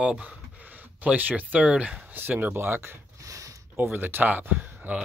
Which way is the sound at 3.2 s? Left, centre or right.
Right.